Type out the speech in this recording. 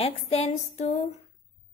X tends to.